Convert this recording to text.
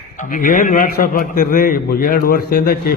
ಏನು ವಾಟ್ಸಪ್ ಹಾಕ್ತೀರ್ರಿ? 2 ವರ್ಷದಿಂದ ಚೀಫ್.